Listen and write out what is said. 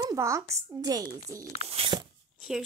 Unbox Daisy. Here.